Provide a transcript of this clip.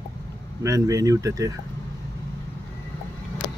Main venue tete.